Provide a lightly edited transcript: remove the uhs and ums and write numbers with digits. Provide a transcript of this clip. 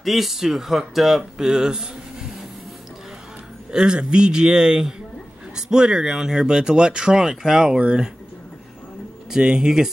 These two hooked up is there's a VGA splitter down here, but it's electronic powered. See, you can